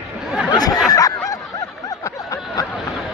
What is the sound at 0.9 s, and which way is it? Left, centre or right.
Snicker, left.